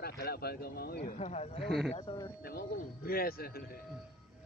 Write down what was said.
Ora galak banget kok mau ya. Nek mau ku wes.